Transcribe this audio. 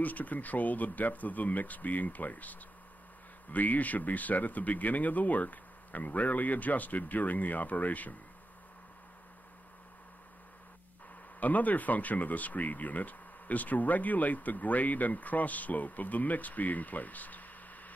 Used to control the depth of the mix being placed. These should be set at the beginning of the work and rarely adjusted during the operation. Another function of the screed unit is to regulate the grade and cross slope of the mix being placed.